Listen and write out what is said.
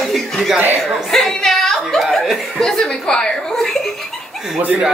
You got it. Hey now. You got it. This is McQuire movie. What's the name?